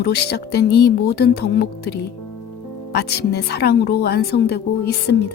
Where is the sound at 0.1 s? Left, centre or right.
Left.